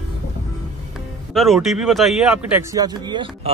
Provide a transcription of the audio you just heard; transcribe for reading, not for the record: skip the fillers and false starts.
Sir OTP बताइए, आपकी taxi आ चुकी है।